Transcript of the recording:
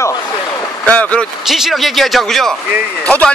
예, 그리고 진실하게 얘기하자, 그죠? 예, 예. 더도 안.